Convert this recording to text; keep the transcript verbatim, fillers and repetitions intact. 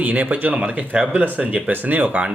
ఈ నేపథ్యంలో మనకి ఫ్యాబులస్ అని చెప్పేసి ఒక.